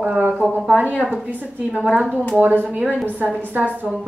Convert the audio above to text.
kao kompanija potpisati memorandum o razumijevanju sa Ministarstvom.